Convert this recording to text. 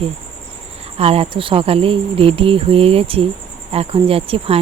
আর এত সকালেই রেডি হয়ে গেছি, এখন যাচ্ছি।